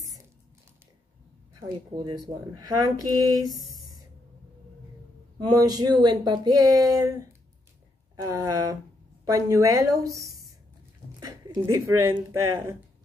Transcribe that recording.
How you call this one? Hankies, Monjou and papel, pañuelos, different.